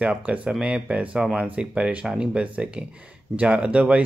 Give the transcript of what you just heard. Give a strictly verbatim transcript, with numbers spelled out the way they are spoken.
आपका समय, पैसा और मानसिक परेशानी बच सके। जा अदरवाइज।